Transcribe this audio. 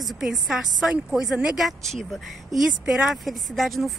Pensar só em coisa negativa e esperar a felicidade no